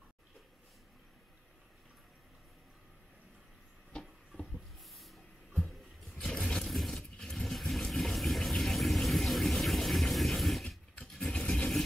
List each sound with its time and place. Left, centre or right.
4.9 s printer: centre
6.1 s vehicle: centre
11.1 s toilet flush: centre